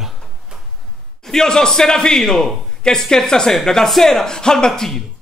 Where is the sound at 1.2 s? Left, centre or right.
Centre.